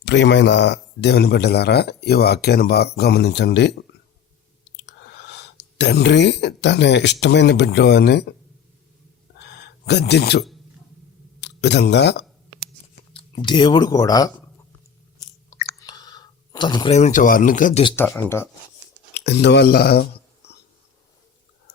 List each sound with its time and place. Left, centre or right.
0.0 s speech: left
9.4 s a sound: left
11.3 s speech: left
13.1 s speech: centre
15.8 s a sound: centre; by 17.8 s left
17.8 s speech: centre
19.1 s speech: left